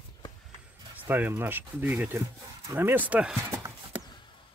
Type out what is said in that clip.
Ставим наш двигатель на место.